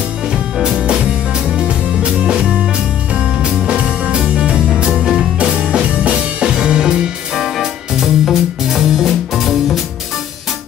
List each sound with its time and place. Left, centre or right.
0.6 s music: centre